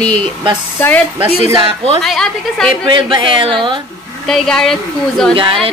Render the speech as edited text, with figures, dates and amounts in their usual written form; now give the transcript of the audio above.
Garrett Basilacos. Ay, Ate Cassandra, April thank you so Baelo. much. Kay Garrett Puzon. Garrett.